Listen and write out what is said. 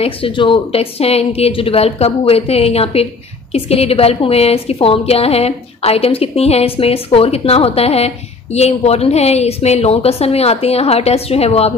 Next जो test हैं इनके जो डेवलप कब हुए थे या फिर किसके लिए डेवलप हुए हैं, इसकी फॉर्म क्या है, आइटम्स कितनी हैं, इसमें स्कोर कितना होता है, ये इंपॉर्टेंट है। इसमें लॉन्ग क्वेश्चन में आते हैं, हर टेस्ट जो है वो आप।